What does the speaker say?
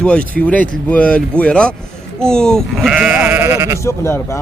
متواجد في ولاية البويره، وكنت معاه بسوق الأربعاء.